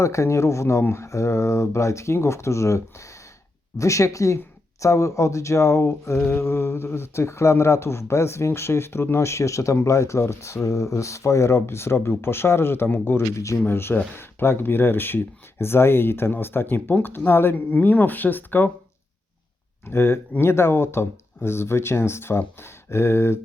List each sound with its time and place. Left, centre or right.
0.0 s speech: left
13.3 s speech: left
13.7 s speech: left
19.9 s speech: left